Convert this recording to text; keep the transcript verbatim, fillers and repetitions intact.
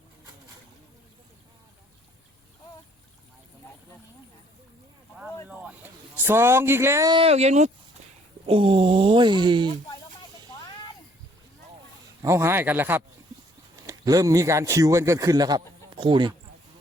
สองอีกแล้วยายนุช โอ้ย เอาหายกันแล้วครับ เริ่มมีการคิวกันเกิดขึ้นแล้วครับ คู่นี้